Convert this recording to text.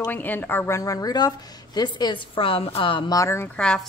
Going in our Run Run Rudolph. This is from Modern Craft.